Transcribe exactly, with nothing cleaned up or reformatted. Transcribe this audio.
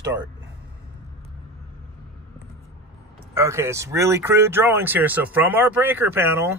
Start. Okay, it's really crude drawings here. So from our breaker panel,